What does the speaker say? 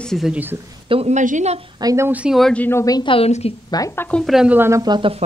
Precisa disso. Então, imagina ainda um senhor de 90 anos que vai estar comprando lá na plataforma.